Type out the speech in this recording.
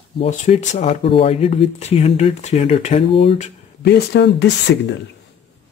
MOSFETs are provided with 300, 310 volt. Based on this signal,